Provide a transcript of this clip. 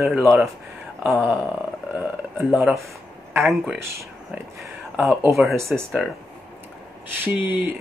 A lot of anguish, right, over her sister. She